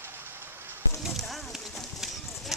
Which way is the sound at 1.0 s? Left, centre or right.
Centre.